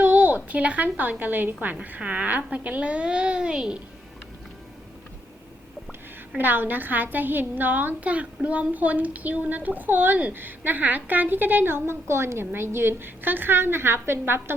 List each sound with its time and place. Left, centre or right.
0.0 s a sound: right
1.2 s a woman's voice: right; by 3.8 s centre
6.3 s a woman's voice: right